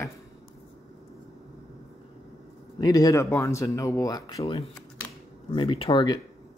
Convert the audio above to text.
I need to hit up Barnes & Noble, actually. Or maybe Target.